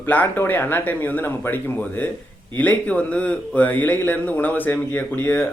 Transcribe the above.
பிளான்ட்டோடைய anatomy வந்து நம்ம படிக்கும்போது இலைக்கு வந்து இலையிலிருந்து உணவை சேமிக்கக்கூடிய